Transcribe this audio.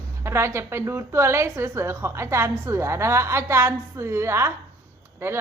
เราจะไปดูตัวเลขสวยๆของอาจารย์เสือนะคะ อาจารย์เสือ